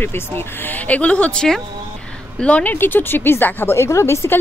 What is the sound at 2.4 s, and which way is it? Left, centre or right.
Speech, left.